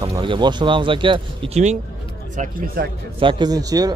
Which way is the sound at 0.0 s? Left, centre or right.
Centre.